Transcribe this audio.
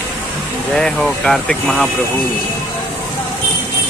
जय हो कार्तिक महाप्रभु।